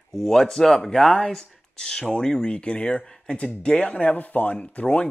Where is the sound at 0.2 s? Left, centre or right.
Centre.